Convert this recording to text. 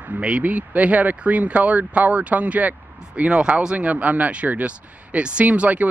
Maybe they had a cream colored power tongue jack, you know, housing. I'm not sure. Just it seems like it